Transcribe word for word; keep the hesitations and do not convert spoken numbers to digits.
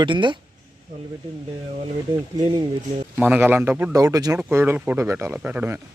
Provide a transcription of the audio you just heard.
పెట్టిందే. వాళ్ళు పెట్టింది వాళ్ళు పెట్టింది క్లీనింగ్ పెట్టిన. మనకు అలాంటప్పుడు డౌట్ వచ్చినప్పుడు కోయడోళ్ళు ఫోటో పెట్టాలి, పెట్టడమే.